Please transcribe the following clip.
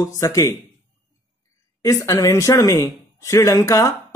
सके। इस अन्वेषण में श्रीलंका।